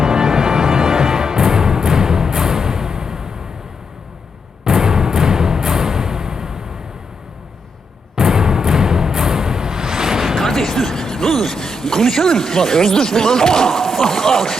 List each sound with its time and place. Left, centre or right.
0.0 s music: right
4.6 s music: centre
8.1 s music: centre
10.3 s a sound: centre